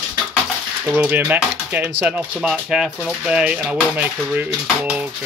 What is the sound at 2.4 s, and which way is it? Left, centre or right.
Speech, centre.